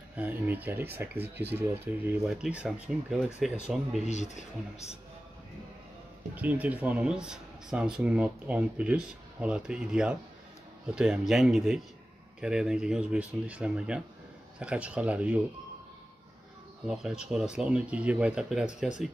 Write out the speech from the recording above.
IMEIkalik 8256 gigabaytlik Samsung Galaxy S10 5G telefonimiz. Keyingi telefonimiz Samsung Note 10 Plus, holati ideal, o'tayam yangidek, Koreyadan kelgan, O'zbekistonda ishlamagan, chaqa chuqalari yo'q. Aloqaga chiqaverasizlar. 12 gigabayt operativkasi.